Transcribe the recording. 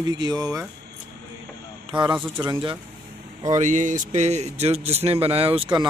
भी किया हुआ है 1854। और ये इस पे जो जिसने बनाया उसका नाम।